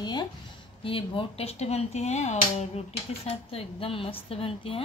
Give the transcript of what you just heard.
ये बहुत टेस्ट बनती है और रोटी के साथ तो एकदम मस्त बनती है।